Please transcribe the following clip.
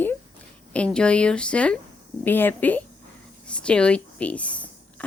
Enjoy yourself, be happy, stay with peace.